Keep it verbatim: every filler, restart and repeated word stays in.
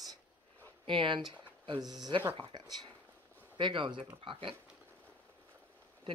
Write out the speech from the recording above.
And a zipper pocket. Big O zipper pocket.